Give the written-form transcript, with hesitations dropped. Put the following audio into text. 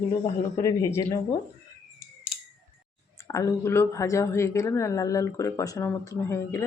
ভালো করে ভেজে নেব। আলুগুলো ভাজা হয়ে গেলে, মানে লাল লাল করে কষানোর মতন হয়ে গেলে।